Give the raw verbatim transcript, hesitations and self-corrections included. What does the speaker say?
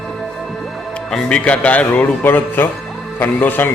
Ambika tyre road ઉપર જ છે, ખંડોસણ.